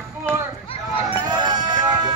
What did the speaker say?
4.